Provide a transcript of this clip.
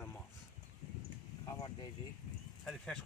মাছ। খাবার দেয় যে। খালি ফ্রেশ।